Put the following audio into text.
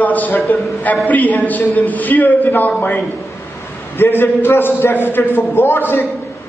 Are certain apprehensions and fears in our mind. There is a trust deficit, for God's sake.